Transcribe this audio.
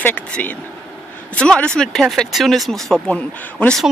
Perfekt sehen. Ist immer alles mit Perfektionismus verbunden. Und es